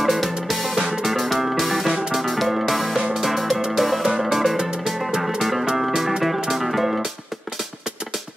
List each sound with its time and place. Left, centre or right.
0.0 s music: centre
0.7 s music: centre